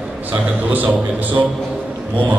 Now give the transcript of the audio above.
საქართველოს საუკეთესო მომავალს.